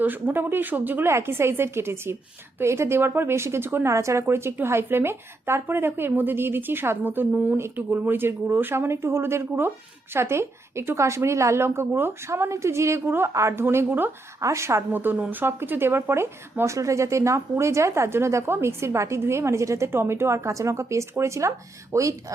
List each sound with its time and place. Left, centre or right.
0.0 s a woman's voice: right
3.9 s a woman's voice: right